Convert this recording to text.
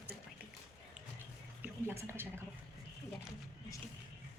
কীরকম রিয়াকশানটা হয় সেটা দেখাবো। এই একটা মিষ্টি।